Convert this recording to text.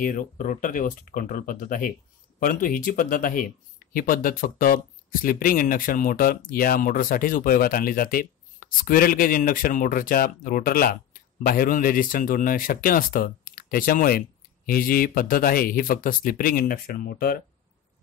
ही rotor rheostat control पद्धत आहे. परंतु ही जी पद्धत आहे, ही पद्धत फक्त slip ring induction motor या मोटरसाठीच उपयोगात आणली जाते. Squirrel Kaij induction मोटरच्या रोटरला बाहेरून रेजिस्टन्स जोडणं शक्य नसतं. त्याच्यामुळे ही जी पद्धत आहे, ही फक्त slip ring induction motor.